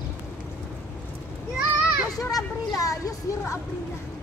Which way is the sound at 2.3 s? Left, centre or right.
Left.